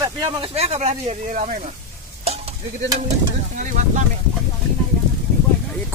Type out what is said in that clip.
Pia mah geus beak belah dia di lame mah. Gede geus ngaliwat lame.